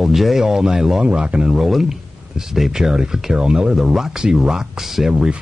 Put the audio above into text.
J all night long, rocking and rolling. This is Dave Charity for Carol Miller. The Roxy Rocks every